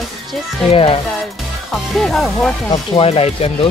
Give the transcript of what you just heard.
Just like a copy of Twilight, and those.